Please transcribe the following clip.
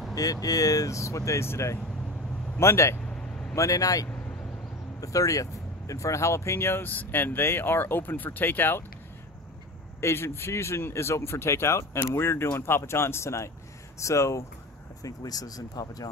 It is, what day is today? Monday. Monday night, the 30th, in front of Jalapenos, and they are open for takeout. Asian Fusion is open for takeout, and we're doing Papa John's tonight. So I think Lisa's in Papa John's.